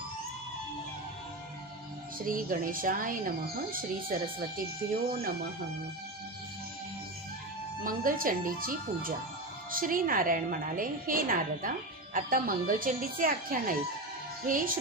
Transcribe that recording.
श्री गणेशाय नमः. श्री सरस्वतीभ्यो नमः. मंगलचंडीची पूजा. श्री नारायण म्हणाले, हे नारदा, आता मंगलचंडीचे आख्यान ऐक. हे.